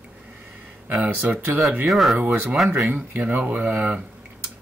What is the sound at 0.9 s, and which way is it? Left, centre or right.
Speech, right.